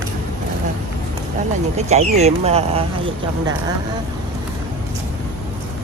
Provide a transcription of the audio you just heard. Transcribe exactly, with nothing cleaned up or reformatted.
À, đó là những cái trải nghiệm mà hai vợ chồng đã.